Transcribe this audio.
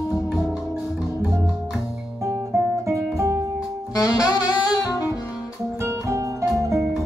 (no speech)